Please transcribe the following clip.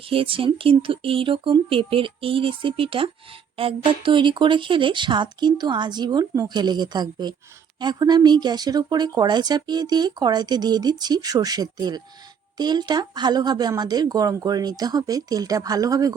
খেয়েছেন, কিন্তু এই রকম পেঁপের এই রেসিপিটা একবার তৈরি করে খেলে স্বাদ কিন্তু আজীবন মুখে লেগে থাকবে। এখন আমি গ্যাসের ওপরে কড়াই চাপিয়ে দিয়ে কড়াইতে দিয়ে দিচ্ছি সর্ষের তেল। তেলটা ভালোভাবে আমাদের গরম করে নিতে হবে। তেলটা ভালোভাবে।